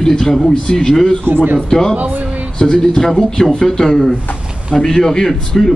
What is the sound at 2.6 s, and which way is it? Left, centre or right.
Speech, left.